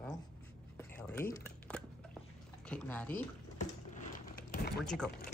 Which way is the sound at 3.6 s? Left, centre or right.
Left.